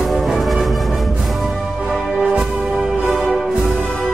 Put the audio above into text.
(no speech)